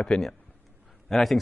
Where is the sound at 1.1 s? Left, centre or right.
Centre.